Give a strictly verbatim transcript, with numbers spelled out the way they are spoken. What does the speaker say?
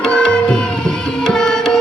(no speech)